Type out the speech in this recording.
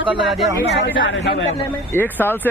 एक साल से।